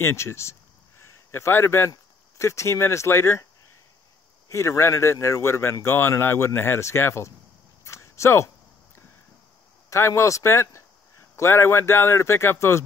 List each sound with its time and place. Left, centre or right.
0.0 s a man's voice: left
4.5 s speech: left
7.8 s a sound: left
9.8 s speech: left